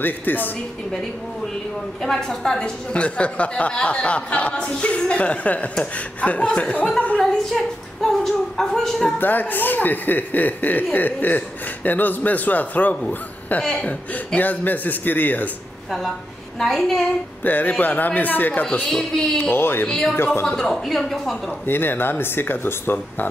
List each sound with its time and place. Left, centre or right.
0.0 s speech: left
2.0 s a woman's voice: centre; by 6.9 s left
7.2 s a sound: centre
9.2 s a woman's voice: left
16.5 s a woman's voice: centre
17.4 s a woman's voice: left
18.9 s a sound: centre
19.5 s speech: left
19.9 s a sound: centre
20.4 s a woman's voice: centre
21.6 s speech: left